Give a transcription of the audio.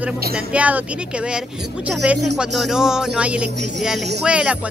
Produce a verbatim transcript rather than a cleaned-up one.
Hemos planteado tiene que ver muchas veces cuando no, no hay electricidad en la escuela, cuando